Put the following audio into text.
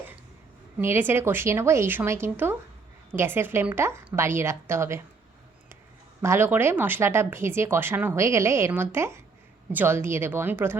নেড়ে চেড়ে কষিয়ে নেবো। এই সময় কিন্তু গ্যাসের ফ্লেমটা বাড়িয়ে রাখতে হবে। ভালো করে মশলাটা ভেজে কষানো হয়ে গেলে এর মধ্যে জল দিয়ে দেবো। আমি প্রথমে।